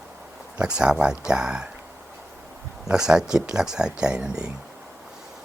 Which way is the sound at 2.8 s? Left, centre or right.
Centre.